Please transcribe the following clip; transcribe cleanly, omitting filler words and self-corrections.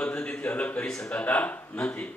પદ્ધતિથી અલગ કરી શકાતા નથી.